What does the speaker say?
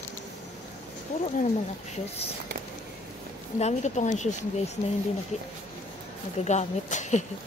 Puro na naman ako shoes. Ang dami ko pa nga shoes, guys, na hindi nagagamit.